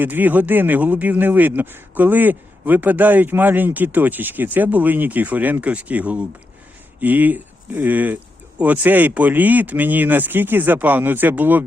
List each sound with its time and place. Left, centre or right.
0.0 s speech: centre